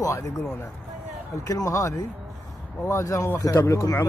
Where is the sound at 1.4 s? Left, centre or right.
Left.